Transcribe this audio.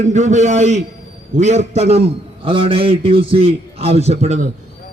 രൂപയായി ഉയർത്തണം. അതാണ് AITUC ആവശ്യപ്പെടുന്നത്.